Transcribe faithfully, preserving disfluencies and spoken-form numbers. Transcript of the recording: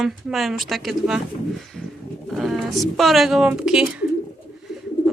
Mają już takie dwa e, spore gołąbki.